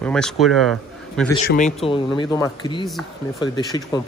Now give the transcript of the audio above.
Foi uma escolha, um investimento no meio de uma crise. Como eu falei, deixei de comprar.